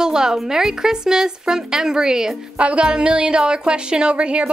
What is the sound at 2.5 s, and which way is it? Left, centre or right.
Music, right.